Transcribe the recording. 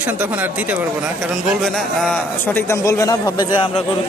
তখন আর দিতে পারবো না, কারণ বলবে না, সঠিক দাম বলবে না, ভাববে যে আমরা গরু।